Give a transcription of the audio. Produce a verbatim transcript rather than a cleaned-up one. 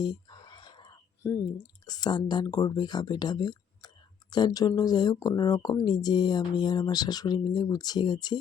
হুম, স্নান ধান করবে, খাবে টাবে, যার জন্য যাই হোক কোনো রকম নিজে আমি আর আমার শাশুড়ি মিলে গুছিয়ে গেছি।